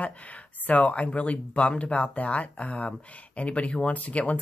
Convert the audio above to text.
So I'm really bummed about that. Anybody who wants to get one's